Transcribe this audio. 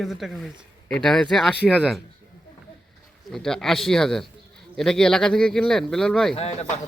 হাজার টাকা হয়েছে। এটা হয়েছে 80,000। এটা 80,000। এটা কি এলাকা থেকে কিনলেন বেলাল ভাই? হ্যাঁ, এটা বাসা।